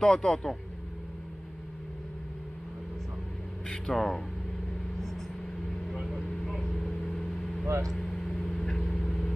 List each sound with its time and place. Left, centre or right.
0.0 s speech: centre
3.6 s a sound: centre
3.9 s speech: centre
6.0 s vehicle: centre
7.6 s speech: right
8.3 s vehicle: centre